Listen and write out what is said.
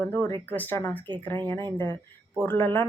வந்து ஒரு ரிக்வெஸ்ட்டாக நான் கேட்குறேன். ஏன்னா இந்த பொருளெல்லாம்.